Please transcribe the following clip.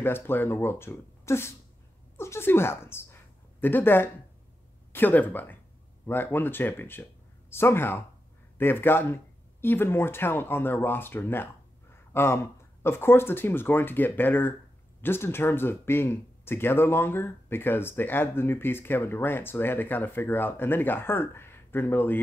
Best player in the world to it. Let's just see what happens. They did that, killed everybody, right? Won the championship. Somehow, they have gotten even more talent on their roster now. Of course, the team is going to get better just in terms of being together longer because they added the new piece, Kevin Durant, so they had to kind of figure out, and then he got hurt during the middle of the